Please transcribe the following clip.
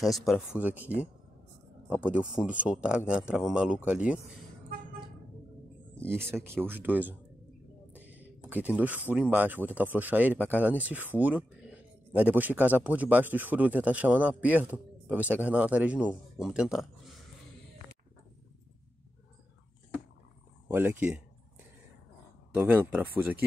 Esse parafuso aqui, pra poder o fundo soltar, né? A trava maluca ali. E esse aqui, os dois, ó. Porque tem dois furos embaixo. Vou tentar afrouxar ele pra casar nesses furos. Aí depois que casar por debaixo dos furos, vou tentar chamar no aperto pra ver se agarra na lataria de novo. Vamos tentar. Olha aqui. Estão vendo o parafuso aqui?